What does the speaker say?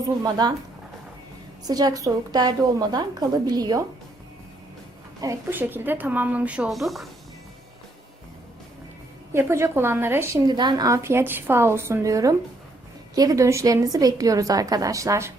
Bozulmadan, sıcak soğuk derdi olmadan kalabiliyor. Evet, bu şekilde tamamlamış olduk. Yapacak olanlara şimdiden afiyet şifa olsun diyorum. Geri dönüşlerinizi bekliyoruz arkadaşlar.